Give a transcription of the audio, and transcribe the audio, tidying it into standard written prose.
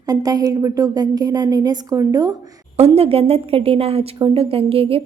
ಅಂತ ಹೇಳಿಬಿಟ್ಟು ಗಂಗೆನ ನೆನೆಸ್ಕೊಂಡು ಒಂದು ಗಂಧದ ಕಡ್ಡಿನ ಹಚ್ಕೊಂಡು ಗಂಗೆಗೆ.